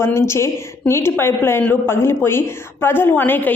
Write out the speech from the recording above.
అందించే నీటి పైప్ లైన్లు పగిలిపోయి ప్రజలు అనేక